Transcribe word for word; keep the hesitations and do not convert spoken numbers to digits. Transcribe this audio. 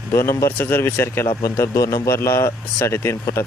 दोन नंबरचा जर विचार केला आपण तर दोन नंबरला साडेतीन फुटाचा.